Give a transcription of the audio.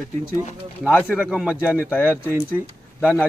పెట్టించి నాసిరకం మద్యాన్ని తయారు చేయించి దాన్ని.